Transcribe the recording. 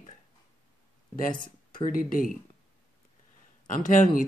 That's pretty deep. I'm telling you,